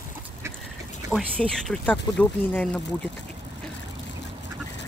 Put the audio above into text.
Ой, сесть, что ли, так удобнее, наверное, будет.